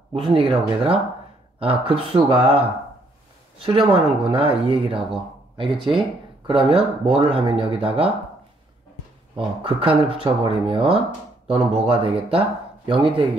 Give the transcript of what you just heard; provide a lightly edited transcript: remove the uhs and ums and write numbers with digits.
무슨 얘기라고 얘들아? 아, 급수가 수렴하는구나 이 얘기라고. 알겠지? 그러면 뭐를 하면 여기다가 극한을 붙여버리면 너는 뭐가 되겠다? 0이.